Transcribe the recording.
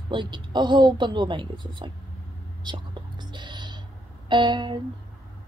Like a whole bundle of mangoes. It's like chock-a-blocks. And